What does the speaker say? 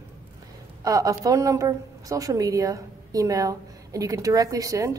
A phone number, social media, email, and you can directly send.